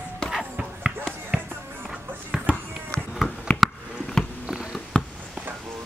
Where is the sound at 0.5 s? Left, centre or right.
Centre.